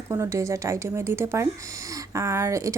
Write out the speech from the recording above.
কোনো ডেজার্ট আইটেমে দিতে পারেন। আর এটা।